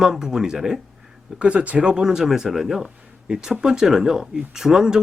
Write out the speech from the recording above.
부분이잖아요. 그래서 제가 보는 점에서는요, 첫 번째는요, 이 중앙정